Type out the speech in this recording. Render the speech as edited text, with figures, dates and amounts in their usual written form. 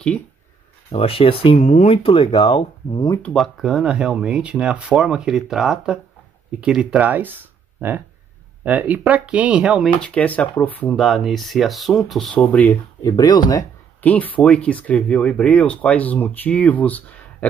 Aqui. Eu achei assim muito legal, muito bacana realmente, né? A forma que ele trata e que ele traz, né? E para quem realmente quer se aprofundar nesse assunto sobre Hebreus, né? Quem foi que escreveu Hebreus, quais os motivos,